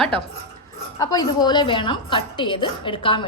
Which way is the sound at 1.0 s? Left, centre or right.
Centre.